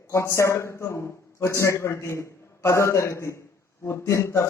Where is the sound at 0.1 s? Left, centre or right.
Left.